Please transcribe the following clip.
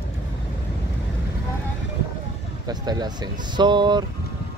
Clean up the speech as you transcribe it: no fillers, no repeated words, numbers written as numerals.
Acá está el ascensor.